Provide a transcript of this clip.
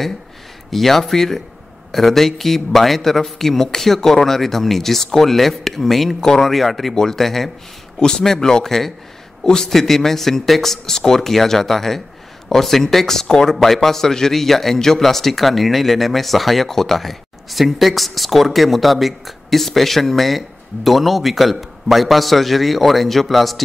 या फिर हृदय की बाएं तरफ की मुख्य कोरोनरी धमनी, जिसको left main coronary artery बोलते हैं, उसमें ब्लॉक है, उस स्थिति में सिंटेक्स स्कोर किया जाता है और syntax score bypass surgery या एंजियोप्लास्टी का निर्णय लेने में सहायक होता है। सिंटेक्स स्कोर के मुताबिक इस पेशेंट में दोनों विकल्प बाईपास सर्जरी और एंजियोप्लास्टी।